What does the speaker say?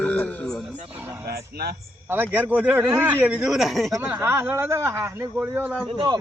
રાતના. હવે ઘેર ગોદડે ઉઠી જઈએ, બીજું નહીં. તમે હા સડા તો હાની ગોળીઓ લાવજો. એ તો.